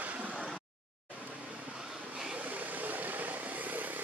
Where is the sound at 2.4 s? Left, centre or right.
Right.